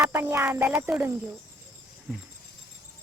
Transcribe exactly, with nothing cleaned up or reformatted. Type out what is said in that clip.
आपण या आंब्याला तोडून घेऊ.